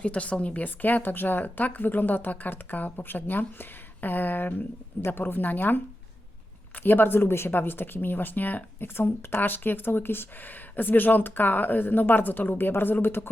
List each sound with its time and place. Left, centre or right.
0.0 s a woman's voice: left
9.0 s speech: left
9.4 s a woman's voice: left